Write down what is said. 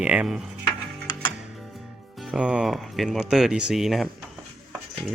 แอมป์ ก็เป็นมอเตอร์ DC นะครับ ตัวนี้